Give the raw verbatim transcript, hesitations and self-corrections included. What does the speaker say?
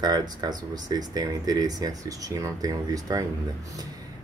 Cards, caso vocês tenham interesse em assistir e não tenham visto ainda.